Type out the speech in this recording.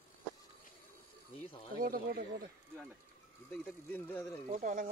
നീ പോട്ടെ പോട്ടെ പോട്ടെ. ഇത് എന്തിനാ? പോട്ടെ.